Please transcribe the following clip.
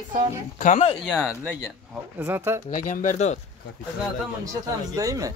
Qani ya lagan. Izata Lagan berdot. Zaten bunu ishlatamiz deymi?